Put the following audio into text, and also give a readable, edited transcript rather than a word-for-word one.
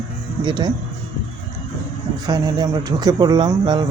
গেটে। ফাইনালি আমরা ঢুকে পড়লাম লাল।